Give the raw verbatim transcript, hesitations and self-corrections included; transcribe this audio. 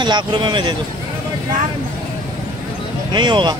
लाख रुपए में दे दो। नहीं होगा।